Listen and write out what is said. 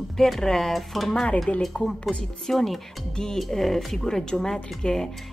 Per formare delle composizioni di figure geometriche.